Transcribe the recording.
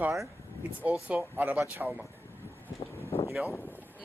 Car, it's also araba çalmak. You know?